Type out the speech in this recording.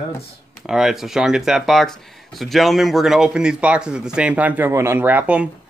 All right, so Sean gets that box. So, gentlemen, we're going to open these boxes at the same time. If you want to go and unwrap them.